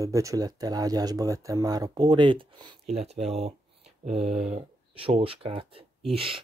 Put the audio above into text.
Becsülettel ágyásba vettem már a pórét, illetve a sóskát is.